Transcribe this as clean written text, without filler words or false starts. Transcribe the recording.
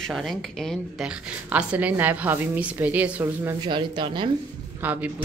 Շարենք այնտեղ։ Ասել են նաև հավի միս բերի, ես որ ուզում եմ ժարի տանեմ, հավի։